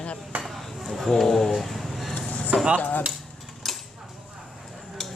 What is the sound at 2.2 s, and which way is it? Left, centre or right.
Chop, left.